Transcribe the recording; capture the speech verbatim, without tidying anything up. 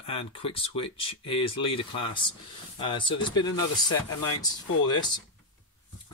And Quick Switch is leader class. Uh, so there's been another set announced for this.